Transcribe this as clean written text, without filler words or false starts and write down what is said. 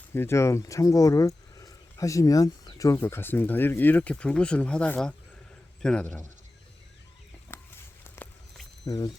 이 점 참고를 하시면 좋을 것 같습니다. 이렇게 불구스름 하다가 변하더라고요.